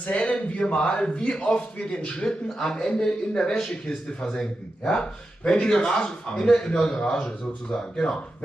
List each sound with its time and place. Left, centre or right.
0.0 s a man's voice: left